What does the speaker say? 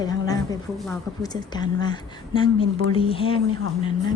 ข้างล่างไปพูดเว้ากับผู้จัดการว่า นางเหม็นบุหรี่แฮงในห้องนั้น นาง